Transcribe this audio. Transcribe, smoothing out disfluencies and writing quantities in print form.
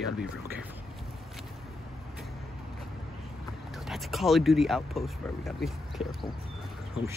Gotta be real careful. Dude, that's a Call of Duty outpost, bro. We gotta be careful. Oh.